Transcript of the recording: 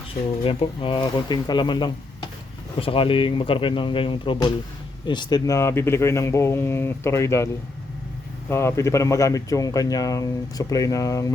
So, yan po, konting kalaman lang. Kung sakaling magkaroon kayo ng ganyang trouble, instead na bibili kayo ng buong toroidal, pwede pa na magamit yung kanyang supply ng